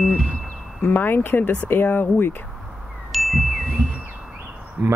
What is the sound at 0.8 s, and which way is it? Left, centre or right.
Speech, left.